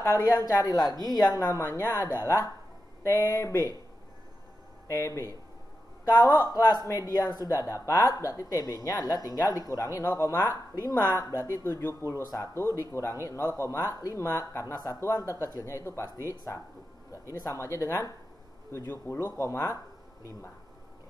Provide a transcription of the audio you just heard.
Kalian cari lagi yang namanya adalah TB. TB. Kalau kelas median sudah dapat, berarti TB-nya adalah tinggal dikurangi 0,5. Berarti 71 dikurangi 0,5. Karena satuan terkecilnya itu pasti 1. Berarti ini sama aja dengan 70,5.